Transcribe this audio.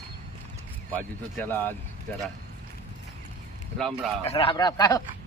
पाहिजे तो त्याला आज जरा. राम राम. राम राम. काय हो?